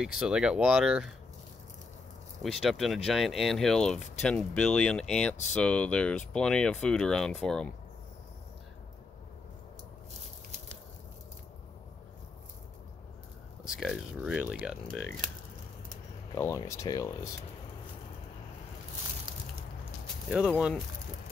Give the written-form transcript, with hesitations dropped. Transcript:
So they got water. We stepped in a giant anthill of 10 billion ants, so there's plenty of food around for them. This guy's really gotten big. Look how long his tail is. The other one